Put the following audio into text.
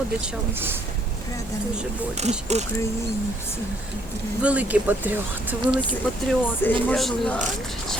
Родичам. Дуже боляче. Україні всім. Великий патріот, неможливо.